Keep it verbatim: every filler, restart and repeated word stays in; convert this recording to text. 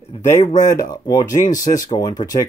They read, well, Gene Siskel in particular,